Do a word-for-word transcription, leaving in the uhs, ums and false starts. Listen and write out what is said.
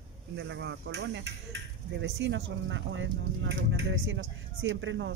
De la colonia, de vecinos, una, en una reunión de vecinos, siempre nos